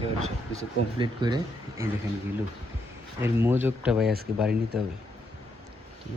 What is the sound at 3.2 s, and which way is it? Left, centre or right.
Speech, centre.